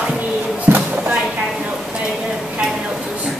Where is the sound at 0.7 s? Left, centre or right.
Right.